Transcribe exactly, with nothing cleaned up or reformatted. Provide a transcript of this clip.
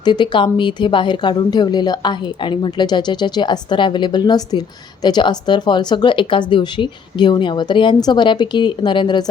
ते ते काम मी इथे बाहेर काढून ठेवलेलं आहे. आणि म्हटलं ज्याच्या ज्याचे अस्तर अवेलेबल नसतील त्याचे अस्तर फॉल सगळं एकाच दिवशी घेऊन यावं. तर यांचं बऱ्यापैकी नरेंद्रचं.